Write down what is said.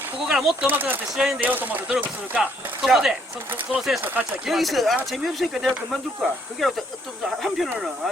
ここからもっと上手くなって試合に出ようと思って努力するか、そこでその選手の価値は決まってくる。 여기서 아, 재미없으니까 내가 그만둘 거야. 그게 또 한편으로는.